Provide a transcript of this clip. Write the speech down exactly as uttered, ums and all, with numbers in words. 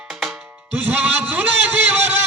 तुझ्या वाचून जीव.